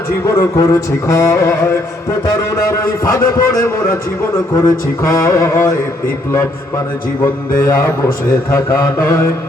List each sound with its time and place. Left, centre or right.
0.3 s a man's voice: left
5.0 s a man's voice: left
7.2 s a man's voice: left